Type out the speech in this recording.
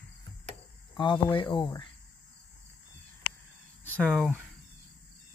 All the way over. So.